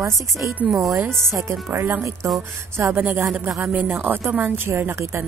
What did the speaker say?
168 Mall, second floor lang ito. So habang naghahanap na kami ng ottoman chair, nakita